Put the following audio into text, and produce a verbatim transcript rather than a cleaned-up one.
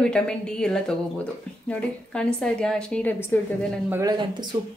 Vitamin D ಎಲ್ಲ ತೊಗೋಬೋದು. ನೋಡಿ, ಕಾಣಿಸ್ತಾ ಇದೆಯಾ? ಎಷ್ಟು ನೀಟಾಗಿ ಬಿಸಿಲು ಬೀಳ್ತದೆ. ನನ್ನ ಮಗಳಿಗಂತೂ ಸೂಪರ್.